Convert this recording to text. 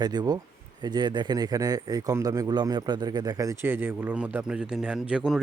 দেবো। এই যে দেখেন, এখানে এই কম দামিগুলো আমি আপনাদেরকে দেখা দিচ্ছি। এই যে এগুলোর মধ্যে আপনি যদি নেন যে কোনো।